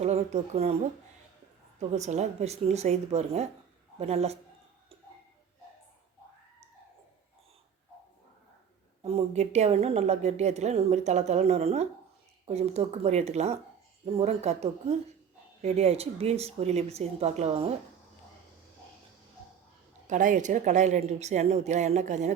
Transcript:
சொல்ல தொக்கு நம்ம தொக்கு சொல்லலாம். இது மாதிரி நீங்களும் செய்து பாருங்கள். இப்போ நல்லா நம்ம கெட்டியாக வேணும், நல்லா கெட்டியாக எடுத்துக்கலாம். இந்த மாதிரி தலை தலைன்னு வரணும், கொஞ்சம் தொக்கு மாதிரி எடுத்துக்கலாம். இந்த முருங்கைக்காய் தொக்கு ரெடி ஆகிடுச்சு. பீன்ஸ் பொரியல் எப்படி செய்யுதுன்னு பார்க்கலாம் வாங்க. கடாய் வச்சுக்கிறேன். கடாயில் 2 நிமிஷம் எண்ணெய் ஊற்றிக்கலாம். எண்ணெய் காஞ்சோன்னா.